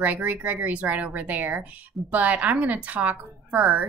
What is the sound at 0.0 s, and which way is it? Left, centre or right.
Speech, right.